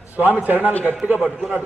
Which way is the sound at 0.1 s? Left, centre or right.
Right.